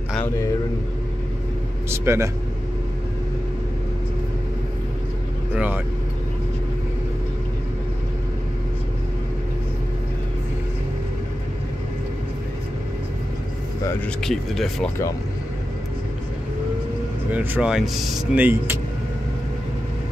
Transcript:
Out here and spinner. Right. Better just keep the diff lock on. I'm going to try and sneak.